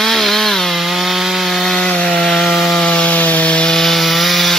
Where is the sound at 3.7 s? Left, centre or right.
Centre.